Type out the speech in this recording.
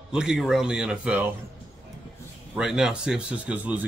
Looking around the NFL, right now, San Francisco's losing.